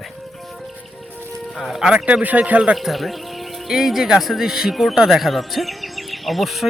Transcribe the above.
আর আরেকটা বিষয় খেয়াল রাখতে হবে, এই যে গাছে যে শিকড়টা দেখা যাচ্ছে, অবশ্যই।